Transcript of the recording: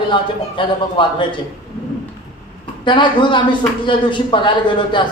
नावाचे मुख्याध्यापक वाघव्याचे, त्यांना घेऊन आम्ही सुट्टीच्या दिवशी बघायला गेलो त्या.